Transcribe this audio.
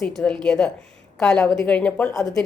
Seat നൽകിയത്. കാലാവധി കഴിഞ്ഞപ്പോൾ അത്.